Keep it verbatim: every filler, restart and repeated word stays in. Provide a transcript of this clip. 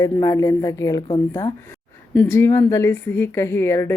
ಇದು ಮಾಡಲಿ ಅಂತ ಕೇಳ್ಕೊತ, ಜೀವನದಲ್ಲಿ ಸಿಹಿ ಕಹಿ ಎರಡು.